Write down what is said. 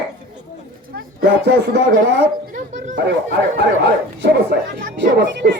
त्याच्या सुद्धा घरात. अरे वा, अरे अरे अरे, शबस आहे, शबस.